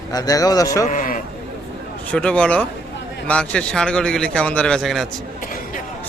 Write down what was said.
আর দেখাবো দর্শক ছোট বড় মাংসের ষাঁড় গরুগুলি কেমন দরে বেচা কেনা হচ্ছে।